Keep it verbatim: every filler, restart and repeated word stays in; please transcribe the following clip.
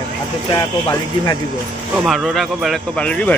ভাততে আকৌ বালি দি ভাজিব। অঁ, ভাততে আকৌ বেলেগকৈ বালি দি।